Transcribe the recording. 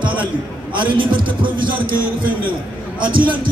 Tanali, ari liberté provisoire ke fende. A ti lanti.